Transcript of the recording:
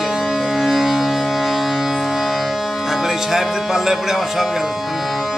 এখন এই সাহেবদের পাল্লায় পড়ে আমার সব গেল।